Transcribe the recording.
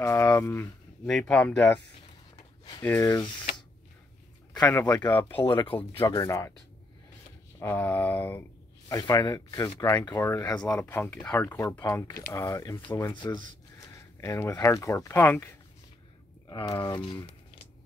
Napalm Death is kind of like a political juggernaut. I find it because grindcore has a lot of punk, hardcore punk influences, and with hardcore punk,